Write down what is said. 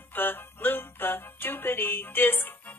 Loompa, doopity, disc.